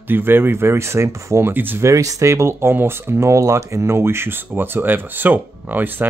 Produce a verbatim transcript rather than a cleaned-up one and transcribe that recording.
The very, very same performance. It's very stable, almost no lag and no issues whatsoever. So now it's time.